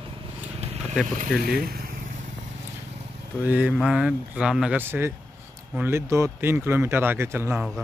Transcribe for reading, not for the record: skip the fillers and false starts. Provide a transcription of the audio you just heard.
फतेहपुर के लिए। तो ये मैं रामनगर से ओनली 2-3 किलोमीटर आगे चलना होगा।